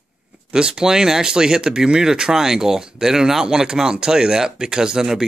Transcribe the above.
This plane actually hit the Bermuda Triangle. They do not want to come out and tell you that because then there'll be